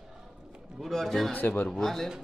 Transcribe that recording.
दूध से भरपूर।